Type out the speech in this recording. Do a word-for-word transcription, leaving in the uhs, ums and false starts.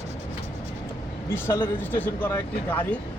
বিশ সালে রেজিস্ট্রেশন করা একটি গাড়ি।